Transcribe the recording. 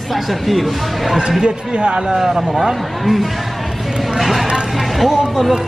15 كيلو. بس بديت فيها على رمضان. هو أفضل وقت.